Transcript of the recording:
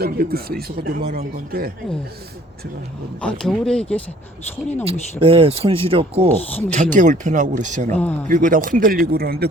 이렇게 써 있어가 요만한 건데 제가 한번 아, 겨울에 이게 손이 너무 시려. 네, 손 시렵고 너무 잡기 불편하고 그러시잖아. 어. 그리고 다 흔들리고 그러는데.